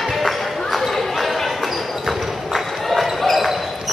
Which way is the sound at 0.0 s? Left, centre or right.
Centre.